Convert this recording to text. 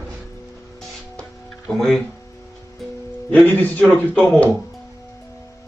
То ми, як і тисячі років тому,